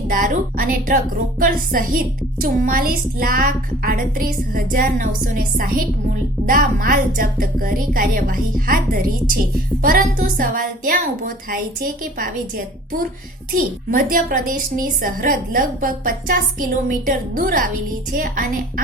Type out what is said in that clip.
દારૂ અને ટ્રક રોકડ સહિત 44,38,960 મુદ્દા માલ જપ્ત કરી કાર્યવાહી હાથ ધરી છે. પરંતુ સવાલ ત્યાં ઊભો થાય છે કે પાવી જેતપુરથી મધ્યપ્રદેશની સરહદ લગભગ 50 કિલોમીટર દૂર આવેલી છે અને